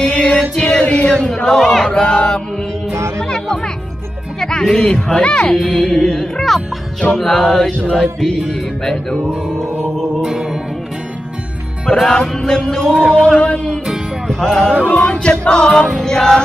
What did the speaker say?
ជារៀងដរាបនេះហើយជាចម្លើយឆ្លើយពីបេះដូង ប្រាំនឹងនួនថារួមចិត្តបងយ៉ាង។